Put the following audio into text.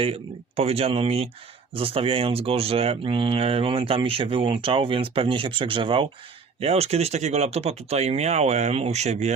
Powiedziano mi, zostawiając go, że momentami się wyłączał, więc pewnie się przegrzewał. Ja już kiedyś takiego laptopa tutaj miałem u siebie.